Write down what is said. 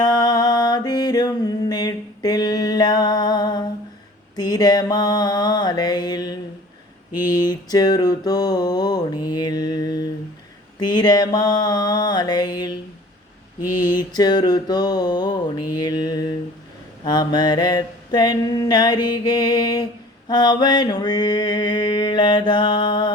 തിരമാലയില്ലാതിരുന്നിട്ടില്ല. തിരമാലയിൽ ഈ ചെറുതോണിയിൽ, തിരമാലയിൽ ഈ ചെറുതോണിയിൽ അമരത്തന്നരികെ അവനുള്ളതാ.